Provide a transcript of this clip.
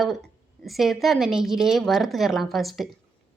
சேர்த்து அந்த நெய்யிலே வறுத்துக்கிறலாம் ஃபஸ்ட்டு.